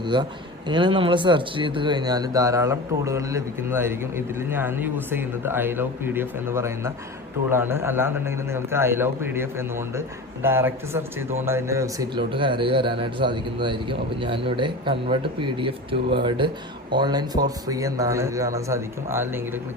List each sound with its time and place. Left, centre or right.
0.0 s a man's voice: centre